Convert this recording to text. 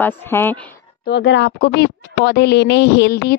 पास हैं। तो अगर आपको भी पौधे लेने हैं हेल्दी।